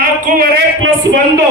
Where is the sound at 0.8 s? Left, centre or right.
Right.